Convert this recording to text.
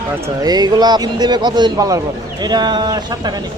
আচ্ছা, এইগুলা ডিম দেবে কতদিন পালার পরে? এটা 7 টাকা।